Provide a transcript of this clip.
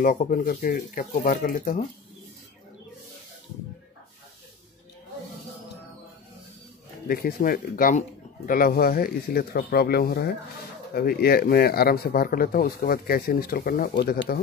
Lock open करके cap को बाहर कर लेता हूँ। देखिए इसमें गम डाला हुआ है, इसलिए थोड़ा प्रॉब्लम हो रहा है। अभी ये मैं आराम से बाहर कर लेता हूँ, उसके बाद कैसे इंस्टॉल करना वो दिखाता हूँ।